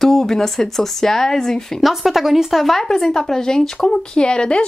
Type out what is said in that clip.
YouTube, nas redes sociais, enfim. Nosso protagonista vai apresentar pra gente como que era desde